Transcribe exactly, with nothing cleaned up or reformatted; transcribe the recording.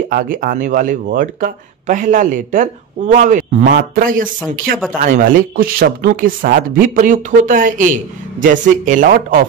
आगे आने वाले वर्ड का पहला लेटर वावेल। मात्रा या संख्या बताने वाले कुछ शब्दों के साथ भी प्रयुक्त होता है ए, जैसे a lot of.